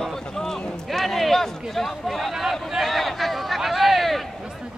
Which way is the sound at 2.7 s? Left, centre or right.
Centre.